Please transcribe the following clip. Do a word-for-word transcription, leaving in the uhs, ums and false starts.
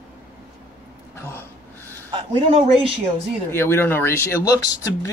Uh, we don't know ratios either. Yeah, we don't know ratio. It looks to be.